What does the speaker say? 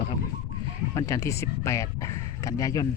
ครับ วันจันทร์ที่ 18 กันยายน